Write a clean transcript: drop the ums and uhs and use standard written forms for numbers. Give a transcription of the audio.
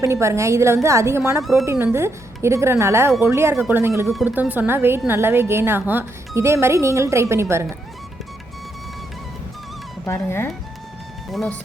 பண்ணி பாருங்கள். இதில் வந்து அதிகமான ப்ரோட்டீன் வந்து இருக்கிறனால ஒல்லியாக இருக்க குழந்தைங்களுக்கு கொடுத்தோம்னு சொன்னால் வெயிட் நல்லாவே கெயின் ஆகும். இதே மாதிரி நீங்களும் ட்ரை பண்ணி பாருங்கள். பாருங்கள், எவ்வளோ.